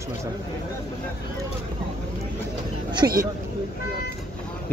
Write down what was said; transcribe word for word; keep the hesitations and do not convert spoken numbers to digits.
Shu.